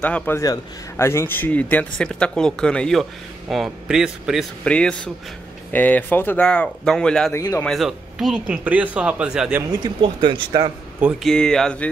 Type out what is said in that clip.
Tá, rapaziada? A gente tenta sempre tá colocando aí, ó, preço, preço, preço. É, falta dar uma olhada ainda, ó, mas ó, tudo com preço, ó, rapaziada, é muito importante, tá? Porque às vezes